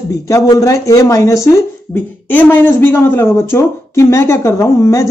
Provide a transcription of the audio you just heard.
B. क्या बोल रहा है? A minus B। A minus B का मतलब है बच्चों कि मैं क्या कर रहा हूं, मैं।